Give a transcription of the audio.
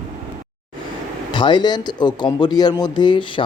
Thailand ও কম্বোডিয়ার মধ্যে।